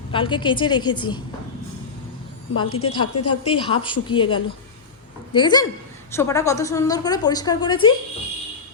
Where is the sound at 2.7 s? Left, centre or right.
Left.